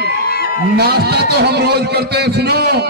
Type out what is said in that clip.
नाश्ता तो हम रोज करते हैं, सुनो।